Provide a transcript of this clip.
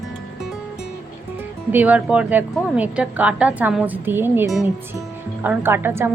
দেওয়ার পর দেখো আমি একটা কাঁটা চামচ দিয়ে নেড়ে নিচ্ছি, কারণ কাঁটা চামচ।